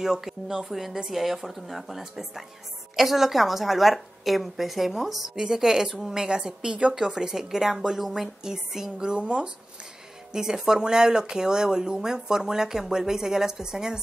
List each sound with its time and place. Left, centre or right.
0.0 s speech: centre
8.9 s speech: centre